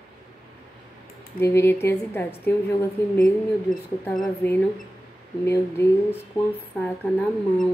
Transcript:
Deveria ter as idades. Tem um jogo aqui mesmo, meu Deus, que eu tava vendo. Meu Deus, com a faca na mão.